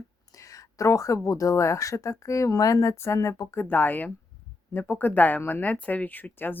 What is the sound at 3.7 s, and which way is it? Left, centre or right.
Speech, left.